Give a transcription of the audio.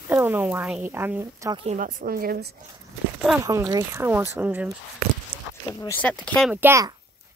I don't know why I'm talking about Slim Jims, but I'm hungry. I want Slim Jims. So I'm gonna set the camera down.